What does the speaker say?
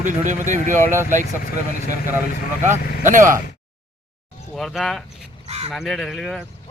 पुढील व्हिडिओमध्ये. व्हिडिओ आवडल्यास लाईक, सबस्क्राईब आणि शेअर करायला विसरू नका. धन्यवाद. वर्धा नांदेड रेल्वे.